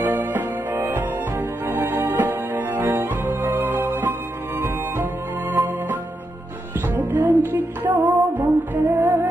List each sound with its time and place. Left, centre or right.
0.0 s music: right
7.0 s music: right